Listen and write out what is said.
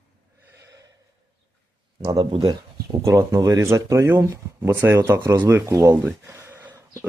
Надо буде акуратно вирізати пройом, бо це я отак розбив кувалдою.